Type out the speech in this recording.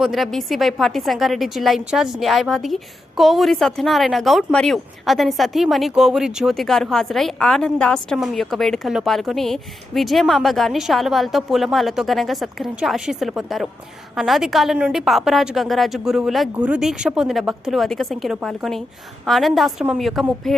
పొందిన BCY party Sangareddy జిల్లా incharge న్యాయవాది కోవూరి సత్యనారాయణ గౌడ్ మరియు అతని సతీమణి కోవూరి జ్యోతి గారు హాజరై ఆనందాశ్రమం యొక్క వేడుకల్లో పాల్గొని విజయమాంబ గారిని శాలువాలతో పూలమాలతో ఘనంగా సత్కరించి ఆశీస్సులు పొందారు. అనాది కాలం నుండి పాపరాజు గంగరాజు గురువుల గురుదీక్ష పొందిన భక్తులు అధిక సంఖ్యలో పాల్గొని ఆనందాశ్రమం యొక్క 37